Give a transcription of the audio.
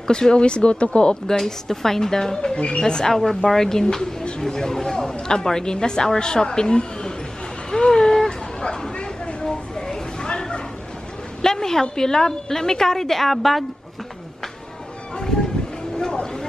Because we always go to Co-op, guys, to find the... That's our bargain. A bargain. That's our shopping. Let me help you, love. Let me carry the bag.